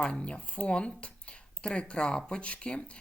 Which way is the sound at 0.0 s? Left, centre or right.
Left.